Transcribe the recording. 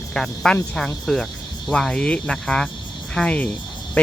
การปั้นช้างเผือกไว้นะคะ ให้